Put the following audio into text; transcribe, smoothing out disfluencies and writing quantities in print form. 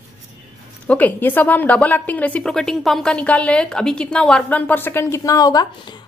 Okay, ये सब हम double acting reciprocating pump का निकाल रहे हैं। अभी कितना वर्क डन पर सेकंड कितना होगा?